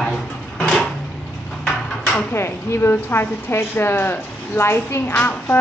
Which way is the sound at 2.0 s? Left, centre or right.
Left.